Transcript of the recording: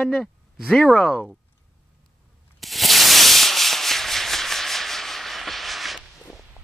0.